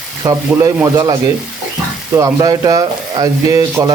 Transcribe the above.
সবগুলোই মজা লাগে। তো আমরা এটা আজকে কলা।